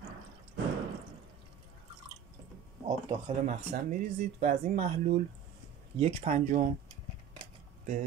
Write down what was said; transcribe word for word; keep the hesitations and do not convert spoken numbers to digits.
آب داخل مخزن می‌ریزید و از این محلول یک پنجم به.